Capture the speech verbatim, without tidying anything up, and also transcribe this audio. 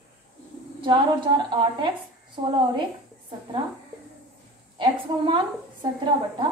चार और चार आठ एक्स, सोलह और एक सत्रह, एक्स का मान सत्रह बटा।